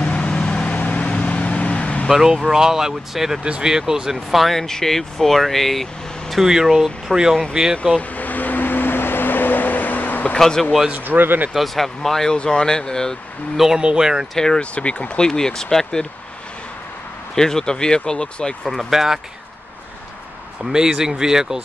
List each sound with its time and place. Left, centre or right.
0.0 s vehicle: left
2.0 s speech: centre
7.7 s speech: centre
8.2 s vehicle: left
10.4 s speech: centre
11.1 s speech: right
11.5 s speech: centre
13.7 s speech: centre
14.3 s speech: centre
14.6 s speech: left
17.4 s speech: centre
18.9 s speech: centre
20.7 s speech: centre